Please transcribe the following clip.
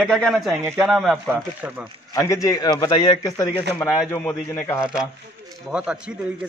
क्या कहना चाहेंगे, क्या नाम है आपका? अंकित शर्मा। अंकित जी, बताइए किस तरीके से मनाया जो मोदी जी ने कहा था? बहुत अच्छी तरीके।